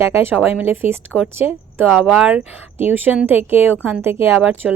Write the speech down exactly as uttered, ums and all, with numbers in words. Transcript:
জায়গায় সবাই মিলে ফিস্ট করছে। তো আবার টিউশন থেকে ওখান থেকে আবার চলে।